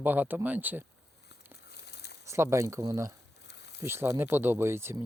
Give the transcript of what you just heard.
Набагато менше. Слабенько вона пішла, не подобається мені.